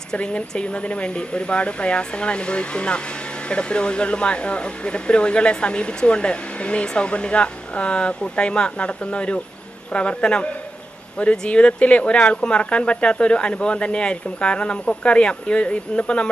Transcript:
Mustering ചെയ്യുന്നതിന് വേണ്ടി ഒരുപാട് പ്രയാസങ്ങൾ അനുഭവിക്കുന്ന കിടപ്പ് രോഗികളെ സമീപിച്ചുകൊണ്ട് ഇന്ന് ഈ സൗപർണിക കൂട്ടായ്മ നടത്തുന്ന ഒരു പ്രവർത്തനം ഒരു ജീവിതത്തിൽ ഒരാൾക്കും മറക്കാൻ പറ്റാത്തൊരു അനുഭവം തന്നെയായിരിക്കും. കാരണം നമുക്കൊക്കെ അറിയാം, ഇന്നിപ്പോൾ.